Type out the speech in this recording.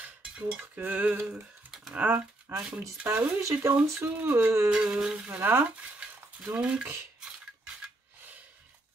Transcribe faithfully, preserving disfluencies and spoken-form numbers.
pour que, voilà, hein, qu'on me dise pas oui j'étais en dessous, euh, voilà. Donc.